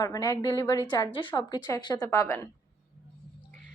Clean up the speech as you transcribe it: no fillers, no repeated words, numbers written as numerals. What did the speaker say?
পারবেন। এক ডেলিভারি চার্জে সব কিছু একসাথে পাবেন।